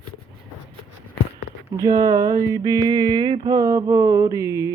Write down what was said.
যাই বিভাবরী।